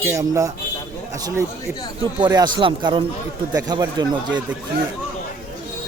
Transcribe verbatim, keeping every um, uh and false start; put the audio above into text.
আমরা আসলে একটু পরে আসলাম, কারণ একটু দেখাবার জন্য যে দেখি।